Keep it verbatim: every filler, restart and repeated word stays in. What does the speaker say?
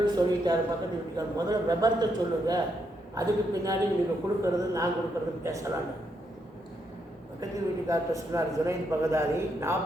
சொல்லிட்டார் பக்கத்து வீட்டுக்காரர், முதல்ல விபரத்தை சொல்லுங்க, அதுக்கு பின்னாடி நீங்கள் கொடுக்கறது நான் கொடுக்கறது பேசலான்னு. பக்கத்து வீட்டுக்காரர்கிட்ட சொன்னார் ஜுனைத் பகதாதி, நான்.